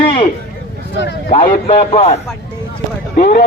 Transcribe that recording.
काय येत नाही आपण. धीरज.